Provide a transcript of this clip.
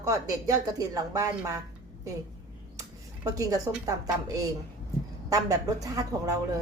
ก็เด็ดยอดกระถินหลังบ้านมา นี่ มากินกับส้มตำตำเอง ตำแบบรสชาติของเราเลย